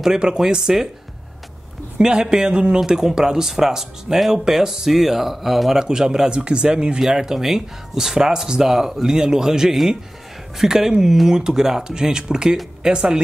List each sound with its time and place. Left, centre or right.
0.0 s speech: centre
2.0 s speech: centre